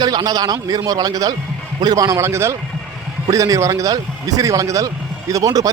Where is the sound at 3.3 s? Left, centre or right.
Right.